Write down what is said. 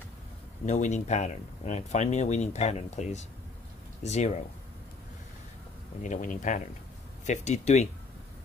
No winning pattern. All right, find me a winning pattern, please. 0. We need a winning pattern. 53.